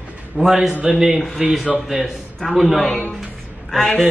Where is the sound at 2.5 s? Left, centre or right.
Centre.